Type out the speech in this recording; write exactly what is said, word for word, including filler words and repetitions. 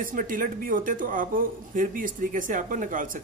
इसमें टिलट भी होते तो आप फिर भी इस तरीके से आप निकाल सकते।